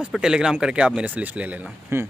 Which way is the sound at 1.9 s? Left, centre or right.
Right.